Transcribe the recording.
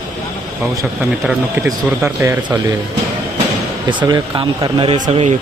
पाहू शकता मित्रांनो, किती जोरदार तयारी चालू आहे. हे सगळे काम करणारे सगळे.